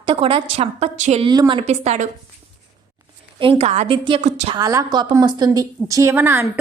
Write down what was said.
కూడా చెంప చెల్లు మనిపిస్తాడు. ఇంకా ఆదిత్యకు చాలా కోపం వస్తుంది. జీవన అంటూ.